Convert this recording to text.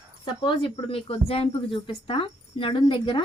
Suppose ఇప్పుడు మీకు ఉజ్జాయింపుకి చూపిస్తా. నడుం దగ్గర.